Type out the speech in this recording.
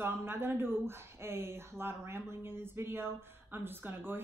So I'm not gonna do a lot of rambling in this video. I'm just gonna go